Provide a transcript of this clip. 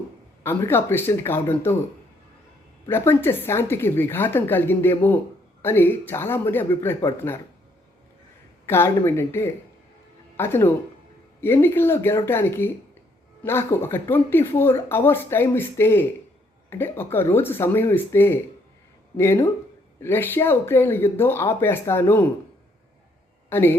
America president కావడంతో ప్రపంచ శాంతికి విఘాతం కలిగిందేమో అని చాలామంది అభిప్రాయపడుతున్నారు. కారణం ఏంటంటే, అతను ఎన్నికల్లో గెలవటానికి నాకు ఒక 24 అవర్స్ టైం ఇస్తే, అంటే ఒక రోజు సమయం ఇస్తే నేను రష్యా ఉక్రెయిన్ యుద్ధం ఆపేస్తాను అని.